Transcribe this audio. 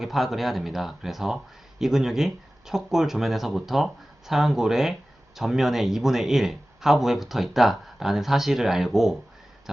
파악을 해야 됩니다. 그래서 이 근육이 척골 조면에서부터 상완골의 전면의 2분의 1 하부에 붙어 있다 라는 사실을 알고, 자,